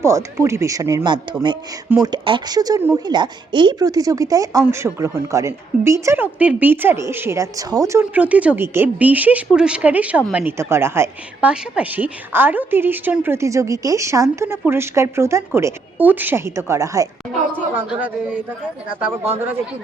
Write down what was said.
পদ পরিবেশনের মাধ্যমে মোট 100 জন মহিলা এই প্রতিযোগিতায় অংশগ্রহণ করেন। বিচারকদের বিচারে সেরা 6 জন প্রতিযোগীকে বিশেষ পুরস্কারে সম্মানিত করা হয়। পাশাপাশি আরও 30 জন প্রতিযোগীকে সান্ত্বনা পুরস্কার প্রদান করে উৎসাহিত করা হয়। নিয়েছি গন্ধরাজ এটাকে, তারপর গন্ধরাজ একটু।